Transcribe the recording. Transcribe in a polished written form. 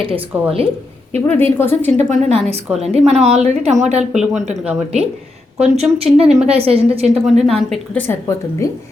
పెట్టేసుకోవాలి. ఇప్పుడు దీనికోసం చింతపండు నానేసుకోవాలండి. మనం ఆల్రెడీ టమాటాలు పులుపు ఉంటుంది కాబట్టి కొంచెం చిన్న నిమ్మకాయ సైజు అంటే చింతపండు నానపెట్టుకుంటే సరిపోతుంది.